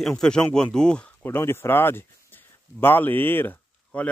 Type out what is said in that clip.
É um feijão guandu, cordão de frade, baleeira. Olha